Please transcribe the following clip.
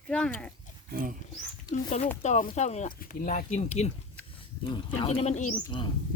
ร่อง อืม ก็ลูกต่อมาเช้านี่ล่ะ กินลากินกิน กินกินให้มันอิ่ม อืม